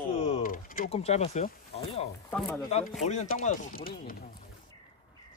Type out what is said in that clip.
조금 짧았어요? 아니야. 딱 맞았어요? 딱 거리는 딱 맞았어. 거리는 괜찮아.